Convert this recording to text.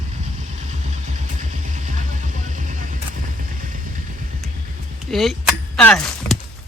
এই আয়।